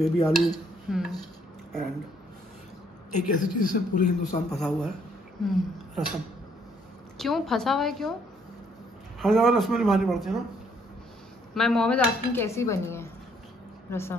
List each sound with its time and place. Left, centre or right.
0.0 s a man's voice: centre
3.3 s a man's voice: left
4.5 s a man's voice: centre
7.2 s a man's voice: centre
9.2 s a man's voice: centre
11.5 s a woman's voice: centre